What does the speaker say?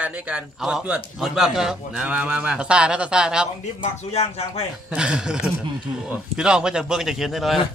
ด้วยกัน จวดจวด บึ้มบั้ม นะ มา มา มา ซ่าๆ นะ ซ่าๆ นะครับ ของดิบมักสู่ย่างช่างไฟ พี่น้องเพิ่นจะเบิ่งจะเห็นได้น้อย